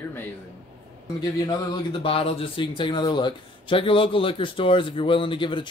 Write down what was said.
You're amazing. I'm gonna give you another look at the bottle just so you can take another look. Check your local liquor stores if you're willing to give it a